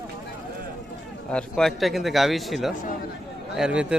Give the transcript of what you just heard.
আর কয়েকটা কিন্তু গাভী ছিল, এর ভিতরে।